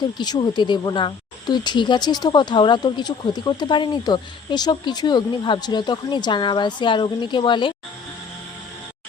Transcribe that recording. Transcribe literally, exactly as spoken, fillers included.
তোর কিছু হতে দেব না। তুই ঠিক আছিস তো কথা? ওরা তোর কিছু ক্ষতি করতে পারেনি তো? এসব কিছুই অগ্নি ভাবছিল। তখনই জানাব আসে আর অগ্নিকে বলে।